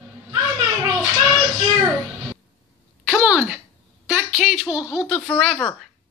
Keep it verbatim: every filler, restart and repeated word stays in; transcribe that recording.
I will fight you! Come on! That cage will hold them forever!